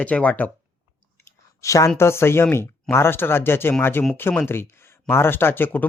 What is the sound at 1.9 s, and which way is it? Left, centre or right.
Speech, left.